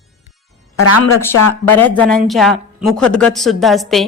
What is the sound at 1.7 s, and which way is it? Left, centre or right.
A man's voice, centre.